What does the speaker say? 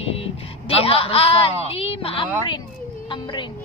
Di Ali ma Amrin. Amrin.